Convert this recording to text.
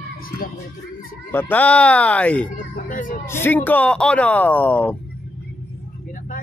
Patay. 5-1.